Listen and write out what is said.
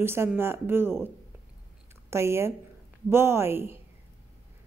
يسمى بلوط. طيب، boy.